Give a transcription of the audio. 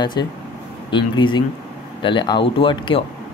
আছে ইনক্রিজিং, তাহলে আউটওয়ার্ডকে।